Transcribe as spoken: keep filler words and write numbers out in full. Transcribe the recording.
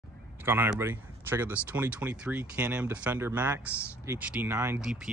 What's going on, everybody? Check out this twenty twenty-three Can-Am Defender Max H D nine D P.